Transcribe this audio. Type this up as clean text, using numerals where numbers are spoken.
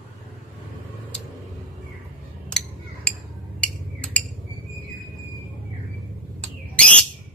(no speech)